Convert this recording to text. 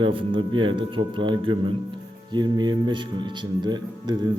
Etrafında bir yerde toprağa gömün. 20-25 gün içinde dediğiniz